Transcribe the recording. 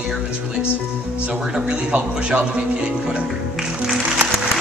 Year of its release. So we're going to really help push out the VP8 codec.